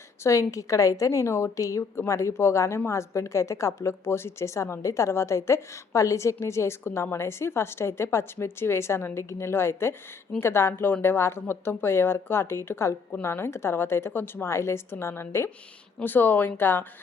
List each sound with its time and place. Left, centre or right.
0.2 s a woman's voice: left